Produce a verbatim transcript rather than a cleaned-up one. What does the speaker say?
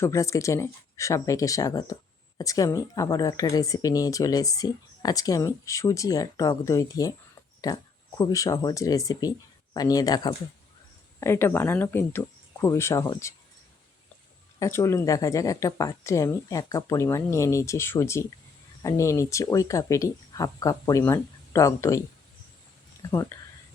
শুভ্রাস কিচেনে সবাইকে স্বাগত। আজকে আমি আবারও একটা রেসিপি নিয়ে চলে এসেছি। আজকে আমি সুজি আর টক দই দিয়ে একটা খুবই সহজ রেসিপি বানিয়ে দেখাবো, আর এটা বানানো কিন্তু খুবই সহজ। আর চলুন দেখা যাক। একটা পাত্রে আমি এক কাপ পরিমাণ নিয়ে নিয়েছি সুজি, আর নিয়ে নিচ্ছি ওই কাপেরই হাফ কাপ পরিমাণ টক দই। এখন।